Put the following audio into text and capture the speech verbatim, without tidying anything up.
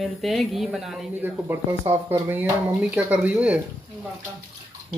मिलते हैं घी बनाने के मम्मी देखो बाद। बर्तन साफ कर रही है। मम्मी क्या कर रही हो ये? बर्तन।